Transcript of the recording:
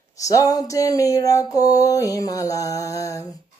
Something miracle in my life.